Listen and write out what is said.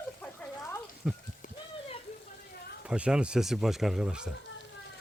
Paşa'nın sesi başka arkadaşlar.